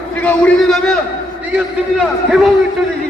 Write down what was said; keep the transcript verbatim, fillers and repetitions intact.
제가 우리는 하면 이겼습니다. 대박 외쳐주시기.